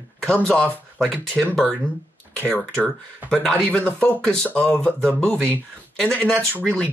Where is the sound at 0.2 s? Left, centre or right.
Centre.